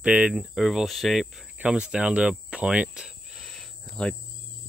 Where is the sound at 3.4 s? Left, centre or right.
Centre.